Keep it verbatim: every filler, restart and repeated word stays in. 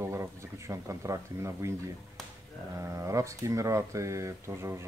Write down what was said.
Долларов заключен контракт именно в Индии. Э, Арабские Эмираты тоже уже.